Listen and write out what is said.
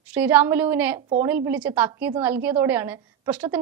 ശ്രീരാമുലുവിനെ ഫോണിൽ വിളിച്ച് താക്കീത് നൽകിയതോടെയാണ് പ്രശ്നത്തിന്